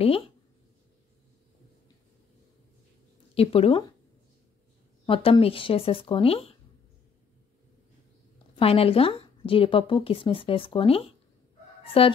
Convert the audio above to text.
ఇప్పుడు మొత్తం మిక్స్ చేసేసుకొని ఫైనల్గా జీడిపప్పు కిస్మిస్ వేసుకొని సర్వ్.